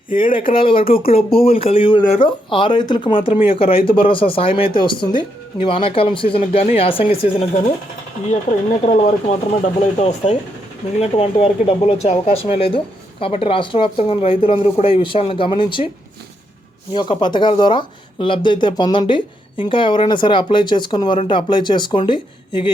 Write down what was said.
7 ఎకరాల వరకు కూడా భూములు కలిగి ఉన్నారో ఆ రైతులకు మాత్రమే ఈ యొక్క రైతు భరోసా సాయం అయితే వస్తుంది. ఈ వానాకాలం సీజన్కి కానీ యాసంగి సీజన్కి కానీ ఇన్ని ఎకరాల వరకు మాత్రమే డబ్బులు అయితే వస్తాయి. మిగిలినటువంటి వారికి డబ్బులు వచ్చే అవకాశమే లేదు. కాబట్టి రాష్ట్ర వ్యాప్తంగా ఉన్న రైతులందరూ కూడా ఈ విషయాలను గమనించి ఈ యొక్క పథకాల ద్వారా లబ్ధి అయితే పొందండి. ఇంకా ఎవరైనా సరే అప్లై చేసుకుని వారుంటే అప్లై చేసుకోండి. ఇక.